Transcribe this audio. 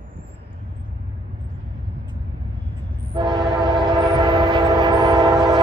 (no speech)